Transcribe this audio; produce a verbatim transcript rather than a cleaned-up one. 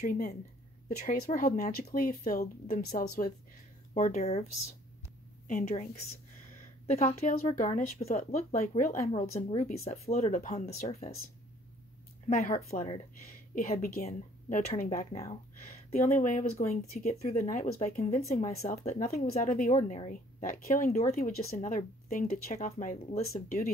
Men. The trays were held magically filled themselves with hors d'oeuvres and drinks. The cocktails were garnished with what looked like real emeralds and rubies that floated upon the surface. My heart fluttered. It had begun. No turning back now. The only way I was going to get through the night was by convincing myself that nothing was out of the ordinary, that killing Dorothy was just another thing to check off my list of duties.